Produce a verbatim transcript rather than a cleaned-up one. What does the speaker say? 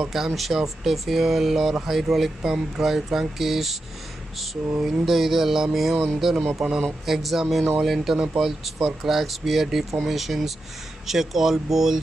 Camshaft, fuel or hydraulic pump drive, crankcase. So இந்த இது எல்லாமே வந்து நம்ம பண்ணணும். Examine all internal parts for cracks, wear, deformations, check all bolts.